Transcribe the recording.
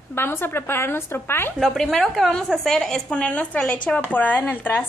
Vamos a preparar nuestro pie. Lo primero que vamos a hacer es poner nuestra leche evaporada en el traste.